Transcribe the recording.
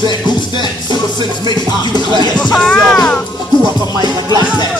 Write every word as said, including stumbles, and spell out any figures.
That who's that? Super sense making you clap. Yes, yes, yo. Who up a mic like glass?